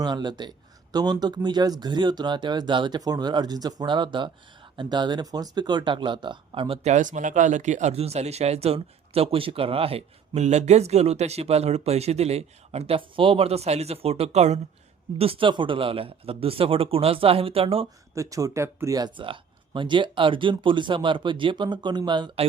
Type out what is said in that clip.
आणलं ते. तो म्हणतो की मी ज्यावेळेस घरी होतो ना, त्यावेळेस दादाच्या फोनवर अर्जुनचा फोन आला होता आणि दादाने फोन स्पीकरवर टाकला होता आणि मग त्यावेळेस मला कळालं की अर्जुन सायली शाळेत जाऊन चौकशी करणार आहे. मी लगेच गेलो, त्या शिपायाला थोडे पैसे दिले आणि त्या फॉर्मवरचा सायलीचा फोटो काढून दुसरा फोटो लावला. आता दुसरा फोटो कुणाचा आहे मित्रांनो? तर छोट्या प्रियाचा. म्हणजे अर्जुन पोलिसांमार्फत जे पण कोणी आई.